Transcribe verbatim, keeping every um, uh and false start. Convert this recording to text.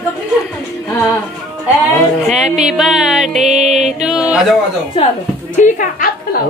हाँ। Happy birthday to. आ जाओ आ जाओ। चलो ठीक है, आप खिलाओ।